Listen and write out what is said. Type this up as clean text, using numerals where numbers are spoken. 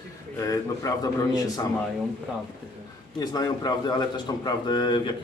No, prawda broni się sama. Nie znają prawdy. Nie znają prawdy, ale też tą prawdę w jakiś